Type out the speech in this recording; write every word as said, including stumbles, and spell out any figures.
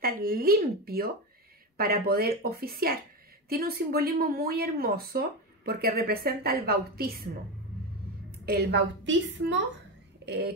Estar limpio para poder oficiar. Tiene un simbolismo muy hermoso porque representa el bautismo. El bautismo eh,